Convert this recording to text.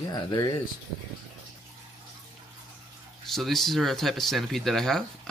Yeah, there is. So this is a type of centipede that I have.